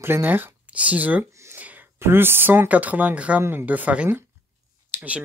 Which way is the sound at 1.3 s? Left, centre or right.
Right.